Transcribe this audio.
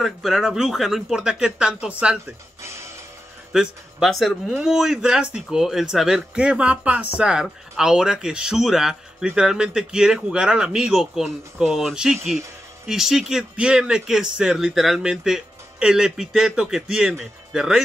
Recuperar a Bruja, no importa qué tanto salte. Entonces va a ser muy drástico el saber qué va a pasar ahora que Shura literalmente quiere jugar al amigo con Shiki. Y Shiki tiene que ser literalmente el epíteto que tiene de rey.